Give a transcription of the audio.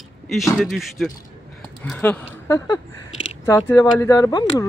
İşte düştü. Tahterevalli'de araba mı durur?